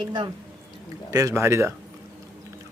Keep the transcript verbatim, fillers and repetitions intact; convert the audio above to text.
एकदम. टेस्ट भारी जा.